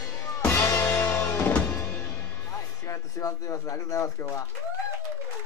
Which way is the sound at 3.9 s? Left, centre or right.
Left.